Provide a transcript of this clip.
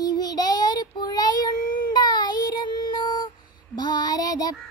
ഇവിടെയൊരു പുഴയുണ്ടായിരുന്നു. ഭാരത.